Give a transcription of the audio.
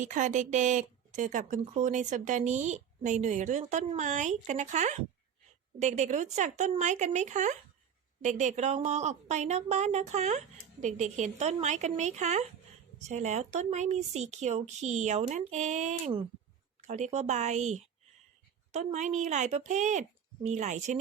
ค่ะเด็กๆ เจอกับคุณครูในสัปดาห์นี้ในหน่วยเรื่องต้นไม้กันนะคะ เด็กๆรู้จักต้นไม้กันไหมคะ เด็กๆลองมองออกไปนอกบ้านนะคะ เด็กๆเห็นต้นไม้กันไหมคะ ใช่แล้วต้นไม้มีสีเขียวๆนั่นเอง เขาเรียกว่าใบ ต้นไม้มีหลายประเภท มีหลายชนิด